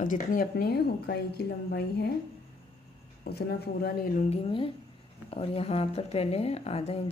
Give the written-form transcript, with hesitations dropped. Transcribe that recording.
और जितनी अपनी हुकाई की लंबाई है उतना पूरा ले लूँगी मैं। और यहाँ पर पहले आधा इंच।